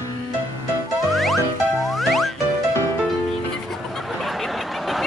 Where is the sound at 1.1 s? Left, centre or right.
Centre.